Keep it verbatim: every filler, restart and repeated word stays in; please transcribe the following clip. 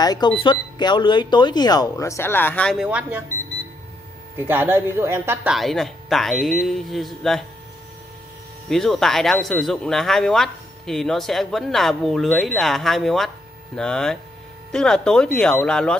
Cái công suất kéo lưới tối thiểu nó sẽ là hai mươi oát nhá. Kể cả đây ví dụ em tắt tải này, tải đây. Ví dụ tải đang sử dụng là hai mươi oát thì nó sẽ vẫn là bù lưới là hai mươi oát. Đấy. Tức là tối thiểu là nó.